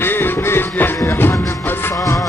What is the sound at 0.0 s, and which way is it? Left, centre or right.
Music, left.